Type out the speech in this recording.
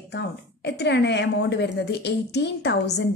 Account. എത്രയാണ് amount വരുന്നത്? 18,000.